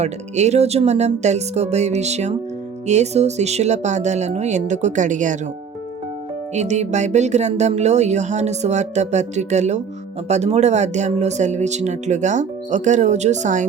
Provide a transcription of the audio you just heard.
ఈరోజు మనం తెలుసుకోబోయే విషయం, యేసు శిష్యుల పాదాలను ఎందుకు కడిగారు? ఇది బైబిల్ గ్రంథంలో యోహాను సువార్త పత్రికలో 13వ అధ్యాయంలో సెలవిచ్చినట్లుగా, ఒకరోజు సాయంత్రం.